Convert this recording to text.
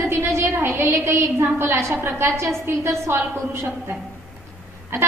पद्धतीनं जे राहिलेले काही एक्झाम्पल अशा प्रकारचे असतील तर सॉल्व्ह करू शकताय. आता.